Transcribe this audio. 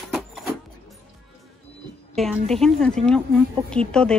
Vean, déjenles enseño un poquito de